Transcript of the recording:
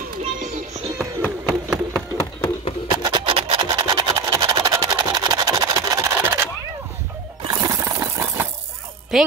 Pink.